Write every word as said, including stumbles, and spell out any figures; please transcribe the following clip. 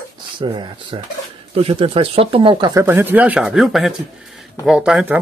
Certo, certo. Então a gente vai só tomar o café pra gente viajar, viu? Pra gente voltar, a gente.